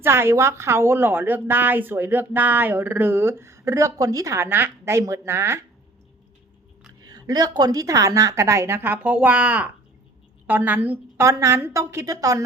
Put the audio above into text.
ใจว่าเขาหล่อเลือกได้ สวยเลือกได้ หรือเลือกคนที่ฐานะได้หมดนะ เลือกคนที่ฐานะก็ได้นะคะ เพราะว่า ตอนนั้นต้องคิดว่าตอน